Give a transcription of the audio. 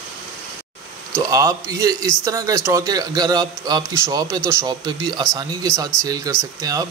तो आप ये इस तरह का स्टॉक है, अगर आपकी शॉप है तो शॉप पे भी आसानी के साथ सेल कर सकते हैं आप।